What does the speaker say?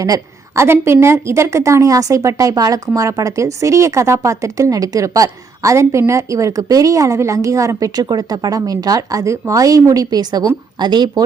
அதன் பின்னர் இதற்குத்தானே ஆசைப்பட்டாய் பாலகுமார படத்தில் சிறிய கதாபாத்திரத்தில் நடித்திருப்பார். அதன் பின்னர் இவருக்கு பெரிய அளவில் அங்கீகாரம் பெற்றுக் கொடுத்த படம் என்றால் அது வாயை மூடி பேசவும், அதேபோல்.